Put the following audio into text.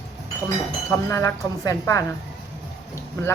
ทอมน่ารักทอมแฟนป้านะ มันรัก